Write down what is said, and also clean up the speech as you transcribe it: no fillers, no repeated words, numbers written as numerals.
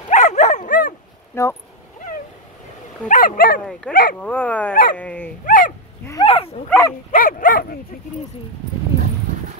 No. Good boy. Good boy. Yes, okay. Okay, take it easy. Take it easy.